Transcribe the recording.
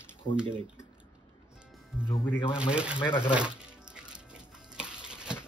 खोल के देख। जो भी दिखा मैं रख रहा है।